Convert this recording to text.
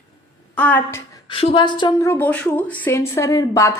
8. Subhash Chandra Basu সেন্সরের বাধা।